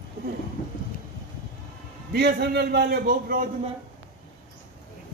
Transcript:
BSNL वाले वो विरोध में।